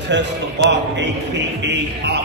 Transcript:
Tesla Bop, aka.